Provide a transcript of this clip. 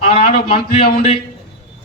ఆనాడు మంత్రిగా ఉండి.